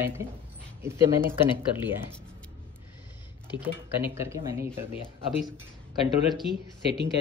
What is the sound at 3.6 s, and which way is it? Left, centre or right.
A man's voice, centre.